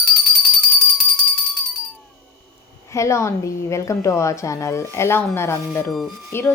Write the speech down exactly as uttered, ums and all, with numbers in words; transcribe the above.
Hello అండి, welcome to our channel. ఎలా ఉన్నారు అందరూ? ఈరోజు